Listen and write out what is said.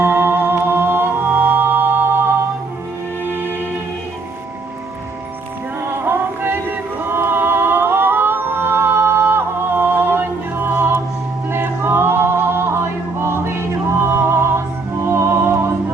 Амінь. Всяке дихання нехай хвалить Господа.